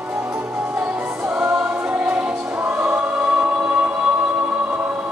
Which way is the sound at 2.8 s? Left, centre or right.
Right.